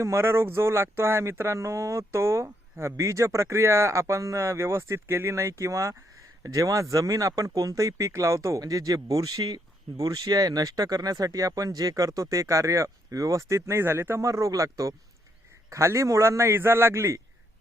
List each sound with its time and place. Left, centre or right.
0.0 s speech: right
13.7 s a man's voice: right
14.3 s a man's voice: right